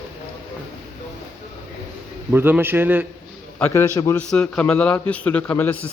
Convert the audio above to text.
Burada mı şeyle arkadaşlar, burası kameralar, bir sürü kamera sistemi.